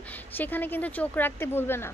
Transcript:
সেখানে কিন্তু চোখ রাখতে ভুলবে না।